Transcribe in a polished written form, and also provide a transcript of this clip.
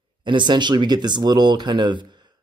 And essentially we get this little kind of